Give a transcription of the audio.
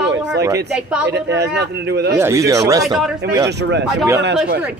Like it has nothing to do with us. Yeah, you get arrest them. And we just arrest. My daughter pushed her and